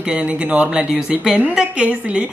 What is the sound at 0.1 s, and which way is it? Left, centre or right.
Speech, right.